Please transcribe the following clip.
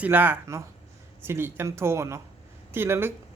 ศิลาเนาะ สิริจันโทเนาะที่ระลึก